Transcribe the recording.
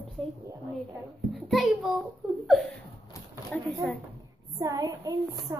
Table. Okay, so inside.